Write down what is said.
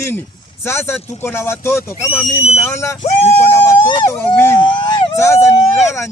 Sasa tuko na watoto kama mimi, mnaona niko na watoto wawili. Sasa nililala.